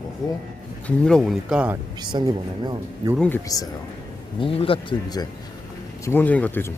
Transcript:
거고, 북유럽 오니까 비싼 게 뭐냐면 요런 게 비싸요. 물 같은 이제 기본적인 것들이 좀.